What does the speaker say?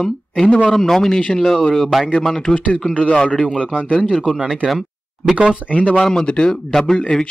இந்த வாரம் நாமினேஷனில் ஒரு பயங்கரமான ட்விஸ்ட் இருக்குன்றது ஆல்ரெடி உங்களுக்குலாம் தெரிஞ்சிருக்கும்னு நினைக்கிறேன். Because இந்த வாரம் வந்துட்டு டபுள்.